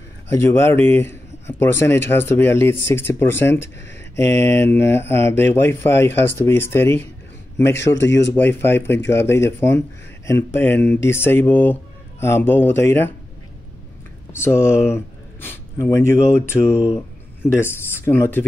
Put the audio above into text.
Your battery percentage has to be at least 60%, and the Wi-Fi has to be steady. Make sure to use Wi-Fi when you update the phone, and disable mobile data. So when you go to this notification.